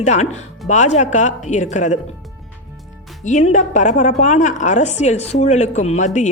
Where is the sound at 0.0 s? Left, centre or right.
Left.